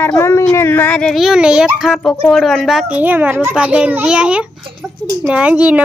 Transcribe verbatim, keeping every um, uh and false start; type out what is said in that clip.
મારા મમ્મીને ને મારે રહ્યું ને એક ખાંપો ખોડવાનું બાકી છે. મારા પપ્પા ગઈને ગયા છે ને હજી.